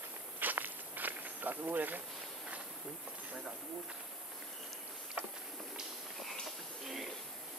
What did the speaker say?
កក់ស្បួរទេកក់ស្បួរ។